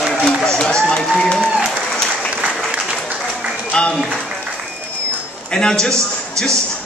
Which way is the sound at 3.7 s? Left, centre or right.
Centre.